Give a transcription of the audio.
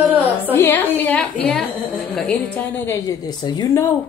Up. So Yeah. 'Cause anytime that so you know.